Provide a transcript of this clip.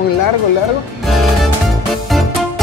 Largo, largo.